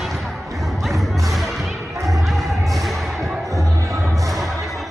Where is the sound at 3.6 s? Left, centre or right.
Right.